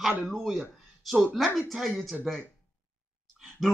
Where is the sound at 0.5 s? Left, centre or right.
Centre.